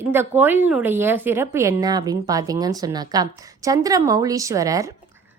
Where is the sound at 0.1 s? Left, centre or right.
Centre.